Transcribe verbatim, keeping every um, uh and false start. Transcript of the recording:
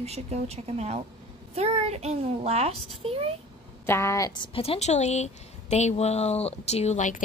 You should go check them out. Third and last theory? That potentially they will do like